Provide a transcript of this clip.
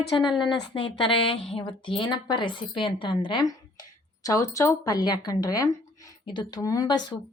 Channel ನನ್ನ ಸ್ನೇಹಿತರೆ, ಇವತ್ತು ಏನಪ್ಪ ರೆಸಿಪಿ ಅಂತ ಅಂದರೆ ಚೌ ಚೌ ಪಲ್ಯ ಕಣ್ರೆ. ಇದು ತುಂಬ.